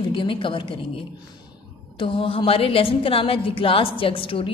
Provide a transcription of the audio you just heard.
Video में cover करेंगे। तो हमारे लेसन का नाम है the glass jug story.